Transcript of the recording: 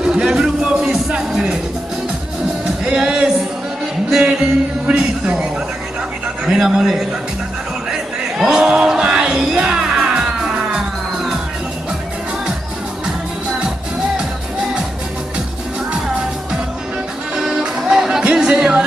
Y el grupo Mi Sangre. Ella es Nelly Brito. Me enamoré. ¡Oh my God! ¿Quién se llevará?